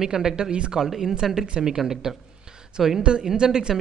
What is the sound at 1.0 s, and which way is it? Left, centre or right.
A woman's voice, centre.